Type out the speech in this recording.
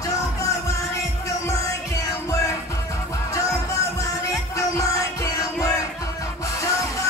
Don't fuck around if your mind can't work. Don't fuck around if your mind can't work. Don't.